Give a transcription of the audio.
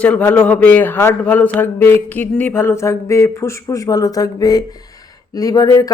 ভালো হবে, হার্ট ভালো থাকবে, কিডনি ভালো থাকবে, ফুসফুস ভালো থাকবে, লিভারের।